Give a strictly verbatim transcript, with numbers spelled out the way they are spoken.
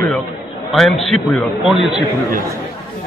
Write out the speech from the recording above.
I am Cypriot, only Cypriot.